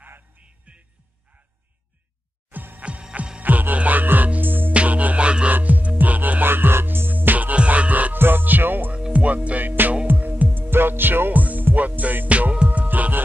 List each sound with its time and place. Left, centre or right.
0.7 s music: right
2.5 s music: right
2.8 s music: right
3.4 s music: right
4.7 s music: right
8.2 s music: right
9.1 s music: right